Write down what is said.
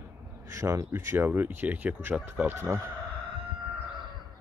Şu an 3 yavru 2 eke kuş attık altına.